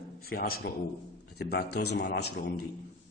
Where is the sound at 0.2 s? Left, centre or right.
Left.